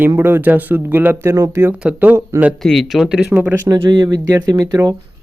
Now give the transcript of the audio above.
લીમડો, જાસૂદ, ગુલાબ તેનો ઉપયોગ થતો નથી. 34મો પ્રશ્ન જોઈએ વિદ્યાર્થી મિત્રો.